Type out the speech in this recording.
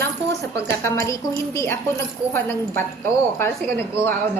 Lang po, sa pagkakamali ko, hindi ako nagkuha ng bato. Kasi kung nagkuha ako.